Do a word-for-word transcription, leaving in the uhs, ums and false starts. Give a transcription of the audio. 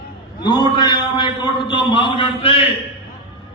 నూట యాభై కోట్లతో మాల్ కడితే.